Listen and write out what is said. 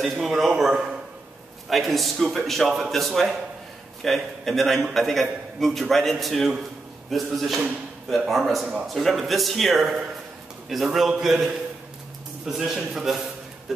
He's moving over, I can scoop it and shelf it this way, okay? And then I think I moved you right into this position for that arm wrestling lock. So remember, this here is a real good position for the